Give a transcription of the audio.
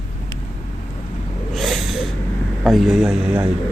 Ajajajajaj.